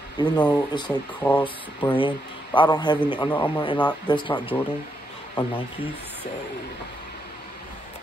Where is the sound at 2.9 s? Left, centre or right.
Centre.